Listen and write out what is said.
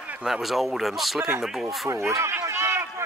And that was Oldham slipping the ball forward.